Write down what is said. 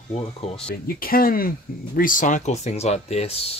Watercourse. You can recycle things like this.